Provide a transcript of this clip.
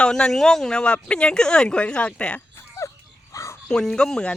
านั้นงงนะว่าเป็นหยังคือเอิ้นข่อยคักแท้ หุ่นก็เหมือน